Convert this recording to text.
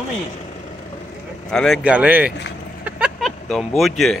Alex Galé, Don Buche.